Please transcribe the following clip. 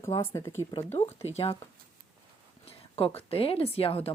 Класний такий продукт, як коктейль з ягодами.